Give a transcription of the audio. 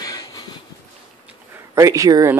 Right here in